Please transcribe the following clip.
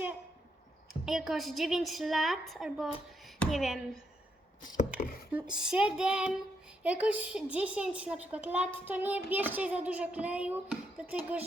Jakoś 9 lat albo nie wiem, 7, jakoś 10 na przykład lat, to nie bierzcie za dużo kleju, dlatego.